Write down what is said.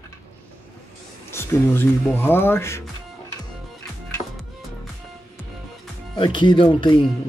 Os pneuzinhos de borracha. Aqui não tem.